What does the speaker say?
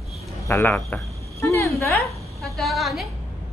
날라갔다. 해야 되는데? 아까 아니?